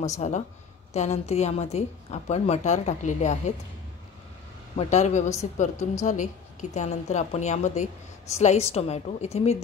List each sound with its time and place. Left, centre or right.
0.0 s a woman's voice: left
4.7 s a woman's voice: left